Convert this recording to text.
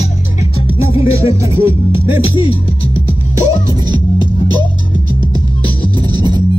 Navondre Pentagone. Merci.